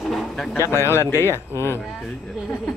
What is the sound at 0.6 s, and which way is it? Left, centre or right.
Speech, left.